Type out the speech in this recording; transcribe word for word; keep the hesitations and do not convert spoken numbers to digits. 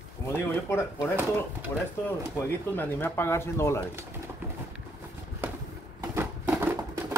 Como digo, yo por, por esto, por estos jueguitos me animé a pagar cien dólares.